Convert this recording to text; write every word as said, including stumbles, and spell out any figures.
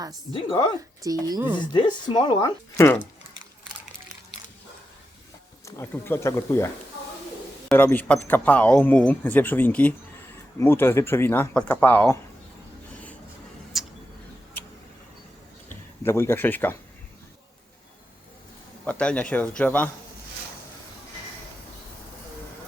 จริงเหรอ จริง This is this small one? A tu ciocia gotuje. Robić pad kapao, mu z wieprzowinki. Mu to jest wieprzowina, pad kapao. Dla wujka Krzyśka. Patelnia się rozgrzewa.